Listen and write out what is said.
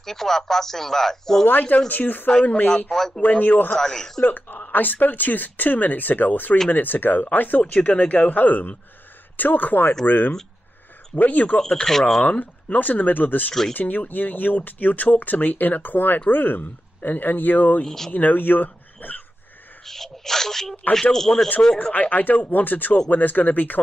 People are passing by. Well, why don't you phone me when you're... Look, I spoke to you 2 minutes ago or 3 minutes ago. I thought you were going to go home to a quiet room where you've got the Quran, not in the middle of the street, and you talk to me in a quiet room. And you're, you know, you're... I don't want to talk. I don't want to talk when there's going to be